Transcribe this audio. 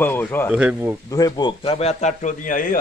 Hoje, ó. Do reboco. Do reboco. Trabalhar a tarde todinha aí, ó.